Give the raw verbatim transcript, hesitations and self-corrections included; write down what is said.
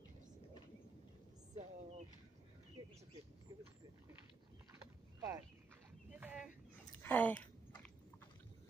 So it was a good, it was a good thing. But hey there. Hi.